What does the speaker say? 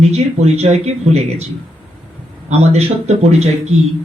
নিজের পরিচয়কে ভুলে গেছি। আমাদের সত্য পরিচয় কি?